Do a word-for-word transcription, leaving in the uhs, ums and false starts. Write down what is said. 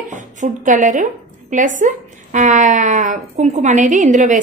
Food colour plus కుంకుమ అనేది ఇందులో వేస్తాను.